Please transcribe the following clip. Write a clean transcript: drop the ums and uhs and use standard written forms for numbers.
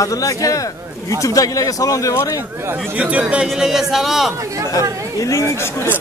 Abdulla aka, YouTube'dagilarga salom deb yuboring. YouTube'dagilarga salom. 50 ming kishi ko'ryapti.